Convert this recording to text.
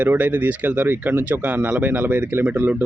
Road అయితే తీసుకెళ్తారు. ఇక్కడ నుంచి ఒక 40-45 కిలోమీటర్లు.